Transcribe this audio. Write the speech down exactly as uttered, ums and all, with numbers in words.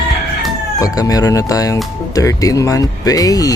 Pagka meron na tayong thirteen month pay.